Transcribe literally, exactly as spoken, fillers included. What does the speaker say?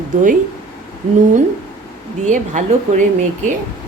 দই, নুন দিয়ে ভালো করে মেখে।